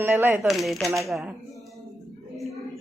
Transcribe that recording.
నెలలు అవుతుంది తినక.